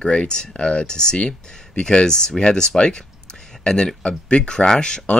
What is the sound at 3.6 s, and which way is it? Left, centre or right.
Speech, centre.